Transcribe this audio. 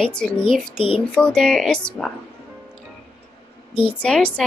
To leave the info there as well. The tire size.